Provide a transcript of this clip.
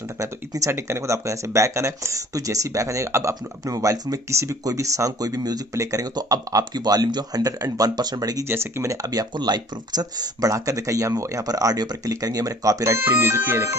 रखना है। तो इतनी सेटिंग करने के बाद आपको यहाँ से बैक आना है। तो जैसे ही बैक आ जाएगा, अब अपने मोबाइल फोन में किसी भी कोई भी सॉन्ग कोई भी म्यूजिक प्ले करेंगे तो अब आपकी वॉल्यूम जो 101% बढ़ेगी, जैसे कि मैंने अभी आपको लाइव प्रूफ के साथ बढ़ाकर दिखाई। हम यहाँ पर ऑडियो पर क्लिक करेंगे, मेरे copyright free music ये देखिए।